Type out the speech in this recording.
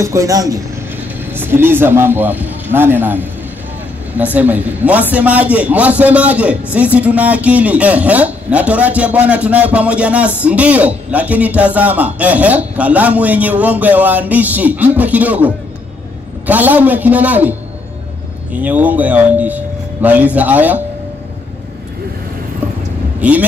Koinange, sikiliza mambo hapo. 8:8 nasema hivi, mwasemaje? Mwasemaje? Sisi tuna akili na torati ya Bwana tunayo pamoja nasi. Ndiyo. Lakini tazama, kalamu yenye uongo ya waandishi. Mpe kidogo. Kalamu ya kina nani? Yenye uongo ya waandishi. Maliza aya.